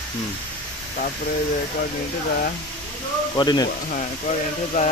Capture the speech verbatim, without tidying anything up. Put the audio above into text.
হুম। তারপরে যে কোঅর্ডিনেটে যায়। কোঅর্ডিনেট। হ্যাঁ, কোঅর্ডিনেটে যায়।